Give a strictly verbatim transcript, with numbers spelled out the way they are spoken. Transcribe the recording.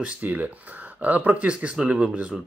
Стиле, практически с нулевым результатом.